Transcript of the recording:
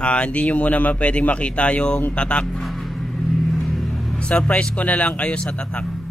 Hindi nyo muna pwedeng makita yung tatak. Surprise ko na lang kayo sa tatak.